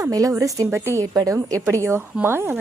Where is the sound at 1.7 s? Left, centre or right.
Right.